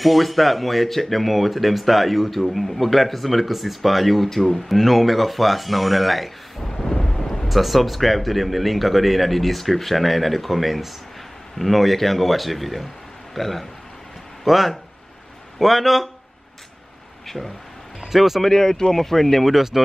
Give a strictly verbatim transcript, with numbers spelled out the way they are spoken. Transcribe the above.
Before we start more, you check them out. Them start YouTube. I'm glad for some little sis on YouTube. No mega fast now in life. So subscribe to them. The link I got in the description and in the comments. Now you can go watch the video. Go on. Go on. Go on now. Sure. So some of the two of my friend them, we just done.